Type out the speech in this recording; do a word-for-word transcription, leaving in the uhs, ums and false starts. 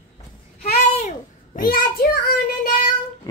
Hey, we got two owner now.